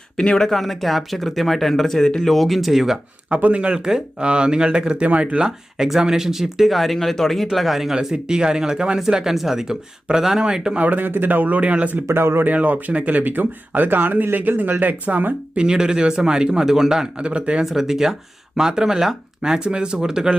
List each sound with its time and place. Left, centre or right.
0.2 s speech: centre
2.3 s speech: centre
3.2 s speech: right
3.8 s speech: right
5.0 s speech: right
5.4 s speech: centre
10.8 s speech: right
11.0 s speech: right
12.1 s speech: right
12.5 s speech: right
15.5 s speech: centre
17.2 s speech: right
17.7 s speech: centre